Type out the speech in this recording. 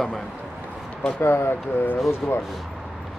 Самое, пока Росгвардия.